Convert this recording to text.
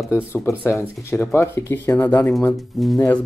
суперсевенських черепах, яких я на даний момент не